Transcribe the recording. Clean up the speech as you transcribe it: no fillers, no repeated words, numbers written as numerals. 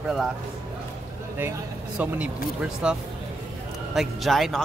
Relax thing. So many blooper stuff. Like Jai.